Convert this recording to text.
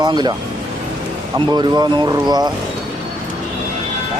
வாங்கலாம். 50 ரூபா, 100 ரூபா.